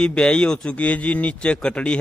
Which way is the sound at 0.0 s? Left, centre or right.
Centre.